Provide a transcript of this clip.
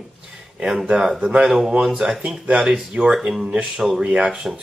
And the 901s, I think that is your initial reaction.